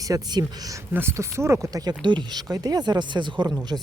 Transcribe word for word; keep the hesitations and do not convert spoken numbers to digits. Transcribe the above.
сім на сто сорок, отак як доріжка йде. Я зараз все згорну вже.